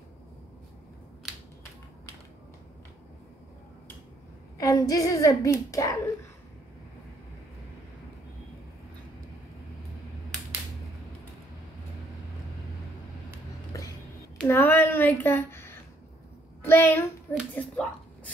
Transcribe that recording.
And this is a big can. Now I'll make a plane with this blocks.